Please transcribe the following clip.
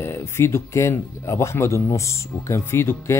في دكان أبو أحمد النص، وكان في دكان.